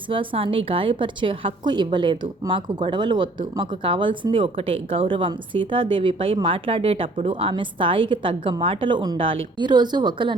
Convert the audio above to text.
విశ్వాసాన్ని గాయపరిచే హక్కు ఇవ్వలేదు. మాకు గొడవలు వద్దు. మాకు కావాల్సింది ఒక్కటే, గౌరవం. సీతాదేవిపై మాట్లాడేటప్పుడు ఆమె స్థాయికి తగ్గ మాటలు ఉండాలి. ఈ రోజు ఒకల.